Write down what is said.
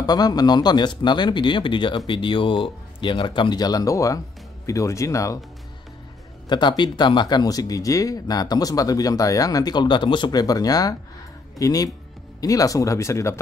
Menonton ya. Sebenarnya ini videonya video yang rekam di jalan doang, video original. Tetapi ditambahkan musik DJ. Nah, tembus 4000 jam tayang. Nanti kalau udah tembus subscribernya, ini langsung udah bisa didaftar.